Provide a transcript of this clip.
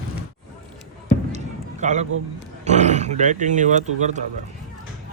કાલે કોક ડાયટિંગની વાતો કરતા હતા.